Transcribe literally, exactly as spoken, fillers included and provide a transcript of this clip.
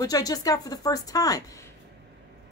Which I just got for the first time.